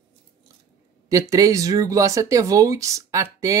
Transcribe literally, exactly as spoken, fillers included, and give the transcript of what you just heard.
De três vírgula sete volts até